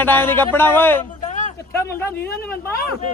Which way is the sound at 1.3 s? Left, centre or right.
Centre.